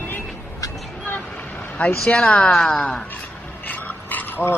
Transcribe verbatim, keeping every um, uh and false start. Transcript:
海鲜啦！哦。